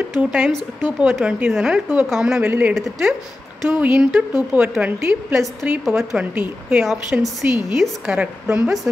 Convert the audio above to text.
2 times 2 power 20 இருந்தனால 2 காமனாக வெளியில் எடுத்துட்டு 2 into 2 power 20 plus 3 power 20. Okay, option C is correct. ரொம்ப.